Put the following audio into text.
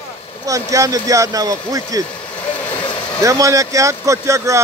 The man can do gardener work wicked. The man you can't cut your grass.